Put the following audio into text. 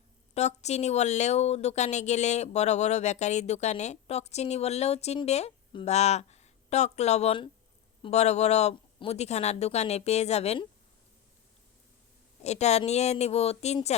টক চিনি বললেও দোকানে গেলে, বড় বড় বেকারির দোকানে টক চিনি বললেও চিনবে, বা টক লবণ বড় বড় মুদিখানার দোকানে পেয়ে যাবেন। এটা নিয়ে নিব 3 চা।